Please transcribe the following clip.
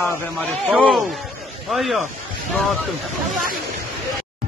Ave Maria. Show! Aí, ó. Pronto.